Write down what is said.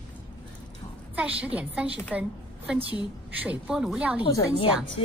在10点30分，分区水波炉料理分享。